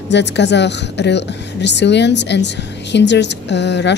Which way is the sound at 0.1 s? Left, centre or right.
Left.